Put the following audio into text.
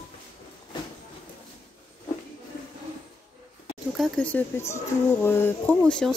En tout cas, que ce petit tour promotion.